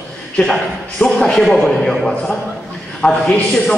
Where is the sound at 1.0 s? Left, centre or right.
Centre.